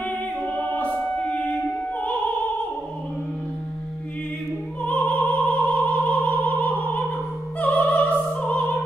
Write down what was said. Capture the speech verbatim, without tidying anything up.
Ημών, ημών, πόσον.